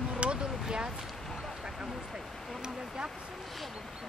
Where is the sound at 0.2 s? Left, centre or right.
Right.